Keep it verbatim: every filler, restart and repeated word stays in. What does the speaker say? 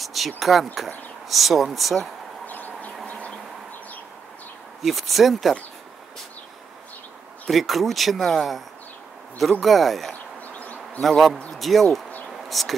Чеканка солнца. И в центр прикручена другая новодел с.